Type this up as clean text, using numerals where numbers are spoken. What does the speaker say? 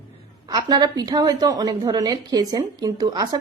আপনারা পিঠা হয়তো অনেক ধরনের খেয়েছেন, কিন্তু আশা